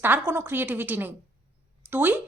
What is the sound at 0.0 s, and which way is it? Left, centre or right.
A woman's voice, right.